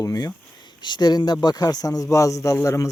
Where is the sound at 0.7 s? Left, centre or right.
Left.